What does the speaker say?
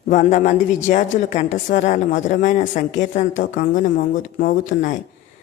100 మంది విద్యార్థులు కంఠస్వరాలు మధురమైన సంకీర్తనతో కంగున మోగుతున్నాయి.